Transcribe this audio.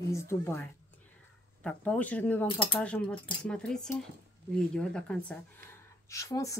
Из Дубая. Так, по очереди мы вам покажем. Вот посмотрите видео до конца. Шифон с